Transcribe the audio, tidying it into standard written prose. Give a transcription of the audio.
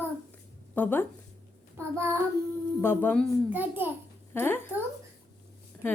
Baban? Babam. Babam. Gade. Ha? Tuttum.